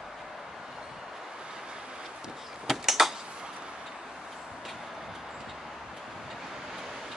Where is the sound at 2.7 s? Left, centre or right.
Centre.